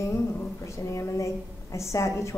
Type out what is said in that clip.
Little proscenium, and I sat each